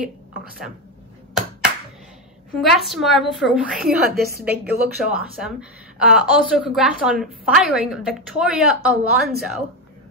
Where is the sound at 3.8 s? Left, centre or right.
Right.